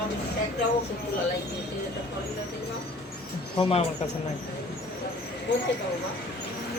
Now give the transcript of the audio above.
একটা ওষুধ তোলা লাগবে, একটা ফর্মুলা দিলাম। ফর্ম আমার কাছে নাই। কোথায় পাবো বা?